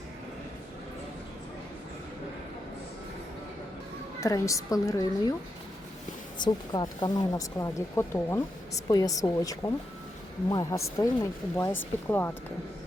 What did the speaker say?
Тренч з пелериною. Цупка тканина в складі котон з поясочком. Мега стильний, без підкладки.